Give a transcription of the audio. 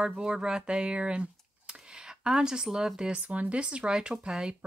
Cardboard right there, and I just love this one. This is Rachel Paper.